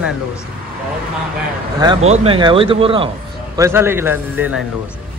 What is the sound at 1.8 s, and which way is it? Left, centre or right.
Speech, centre.